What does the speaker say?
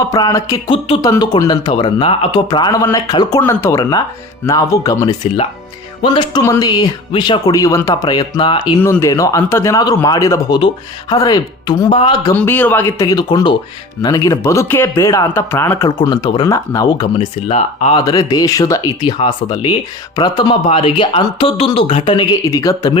ಪ್ರಾಣಕ್ಕೆ ಕುತ್ತು ತಂದುಕೊಂಡಂಥವರನ್ನ ಅಥವಾ ಪ್ರಾಣವನ್ನ ಕಳ್ಕೊಂಡಂಥವರನ್ನ ನಾವು ಗಮನಿಸಿಲ್ಲ. ಒಂದಷ್ಟು ಮಂದಿ ವಿಷ ಕುಡಿಯುವಂಥ ಪ್ರಯತ್ನ, ಇನ್ನೊಂದೇನೋ ಅಂಥದ್ದೇನಾದರೂ ಮಾಡಿರಬಹುದು. ಆದರೆ ತುಂಬ ಗಂಭೀರವಾಗಿ ತೆಗೆದುಕೊಂಡು ನನಗಿನ ಬದುಕೇ ಬೇಡ ಅಂತ ಪ್ರಾಣ ಕಳ್ಕೊಂಡಂಥವರನ್ನ ನಾವು ಗಮನಿಸಿಲ್ಲ. ಆದರೆ ದೇಶದ ಇತಿಹಾಸದಲ್ಲಿ ಪ್ರಥಮ ಬಾರಿಗೆ ಅಂಥದ್ದೊಂದು ಘಟನೆಗೆ ಇದೀಗ ತಮಿಳು.